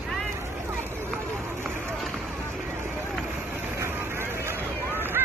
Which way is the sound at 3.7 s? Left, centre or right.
Right.